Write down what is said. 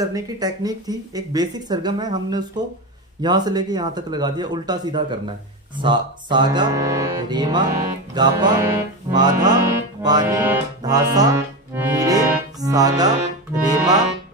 करने की टेक्निक थी, एक बेसिक सरगम है, हमने उसको यहाँ से लेके यहाँ तक लगा दिया, उल्टा सीधा करना है। सागा रेमा गापा माधा पानी धासा नीरे सागा रेमा।